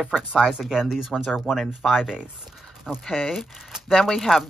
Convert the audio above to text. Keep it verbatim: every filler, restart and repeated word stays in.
Different size again. These ones are one and five eighths. Okay. Then we have